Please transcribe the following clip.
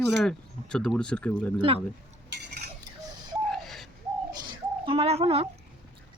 বোধহয় 14 পুরুষের কেউ একজন হবে। আমার এখনো।